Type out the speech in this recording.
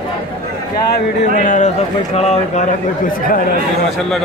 क्या वीडियो बना रहे हो? सब कोई खड़ा हो खा रहा, कोई कुछ खा रहा है। माशाल्लाह।